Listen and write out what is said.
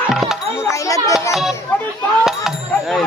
உங்க கையில தெரியாது. ஏய்.